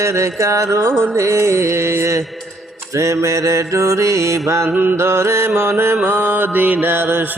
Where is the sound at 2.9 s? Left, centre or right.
Right.